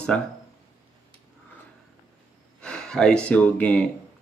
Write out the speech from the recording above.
Sa. Ayisyen yo gen.